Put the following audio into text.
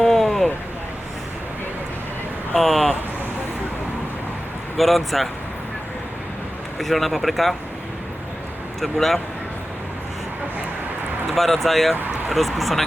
O, gorące. Zielona papryka, cebula. Dwa rodzaje rozpuszczonego.